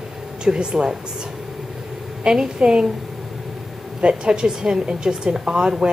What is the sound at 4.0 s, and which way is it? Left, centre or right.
A woman's voice, right.